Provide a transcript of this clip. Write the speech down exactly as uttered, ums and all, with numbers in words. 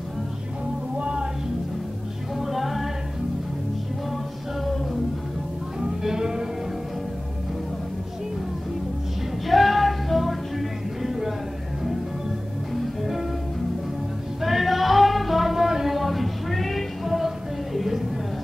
She won't wash, she won't iron, she won't sew. She just don't treat me right. Spend all of my money walking streets both day and night.